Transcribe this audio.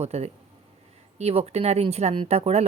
పోతుంది. ఈ 1.5 ఇంచులంతా కూడా.